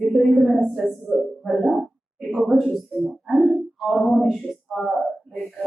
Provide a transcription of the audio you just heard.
విపరీతమైన స్ట్రెస్ వల్ల ఎక్కువగా చూస్తున్నాం. And hormone issues like.